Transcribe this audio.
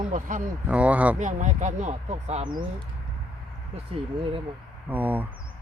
บ่ทัน อ๋อครับ แมงไม้กัดเนาะต้อง 3 มื้อหรือ 4 มื้อแล้วมั้ง อ๋อ